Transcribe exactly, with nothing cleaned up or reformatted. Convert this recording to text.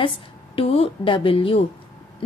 Two W.